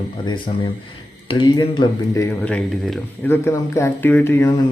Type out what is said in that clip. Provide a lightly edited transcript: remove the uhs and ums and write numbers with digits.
അതേസമയം ട്രില്യൺ ക്ലബിന്റെയും ഒരു ID തരും. ഇതൊക്കെ നമുക്ക് ആക്ടിവേറ്റ് ചെയ്യണമെന്നുണ്ടെങ്കിൽ.